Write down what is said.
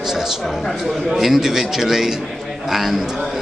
Successful individually and